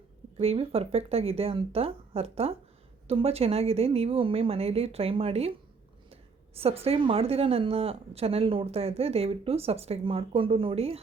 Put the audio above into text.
Gravy ಪರ್ಫೆಕ್ಟಾಗಿದೆ ಅಂತ ಅರ್ಥ. ತುಂಬ ಚೆನ್ನಾಗಿದೆ. ನೀವು ಒಮ್ಮೆ ಮನೆಯಲ್ಲಿ ಟ್ರೈ ಮಾಡಿ. ಸಬ್ಸ್ಕ್ರೈಬ್ ಮಾಡ್ದಿರ ನನ್ನ ಚಾನೆಲ್ ನೋಡ್ತಾ ಇದ್ದರೆ ದಯವಿಟ್ಟು ಸಬ್ಸ್ಕ್ರೈಬ್ ಮಾಡಿಕೊಂಡು ನೋಡಿ.